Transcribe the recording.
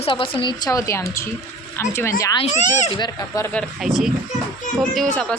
दिवसापासून इच्छा होती आमची, आमची म्हणजे अंशूची होती बरं का बर्गर खायची खूप दिवसापासून.